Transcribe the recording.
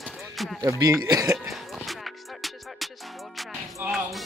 Be.